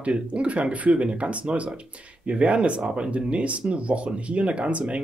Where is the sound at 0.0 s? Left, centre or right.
Right.